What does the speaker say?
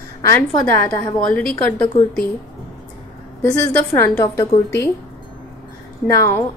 And for that I have already cut the kurti. This is the front of the kurti. Now